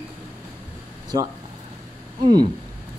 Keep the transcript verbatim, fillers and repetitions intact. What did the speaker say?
So, mm.